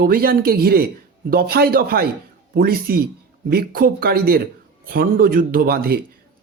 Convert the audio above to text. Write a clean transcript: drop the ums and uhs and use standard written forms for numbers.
অভিযানকে ঘিরে দফায় দফায় পুলিশি বিক্ষোভকারীদের খণ্ডযুদ্ধ বাঁধে।